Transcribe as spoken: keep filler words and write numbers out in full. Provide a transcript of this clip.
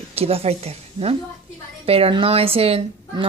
Kid Fighter, ¿no? Pero no es él, no.